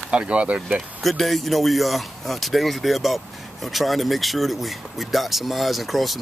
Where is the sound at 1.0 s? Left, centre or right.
Centre.